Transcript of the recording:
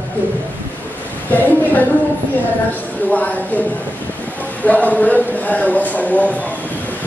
كأني بلوم فيها نفسي وعاتبها وأوبها وصوابها.